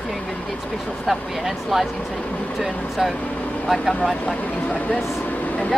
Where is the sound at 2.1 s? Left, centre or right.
Left.